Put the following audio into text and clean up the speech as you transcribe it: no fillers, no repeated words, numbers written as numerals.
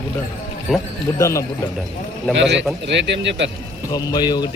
బుడ్డన్న. బుడ్డన్న, బుడ్డ. నెంబర్ చెప్పండి. రేట్ ఏం చెప్పారు? 91.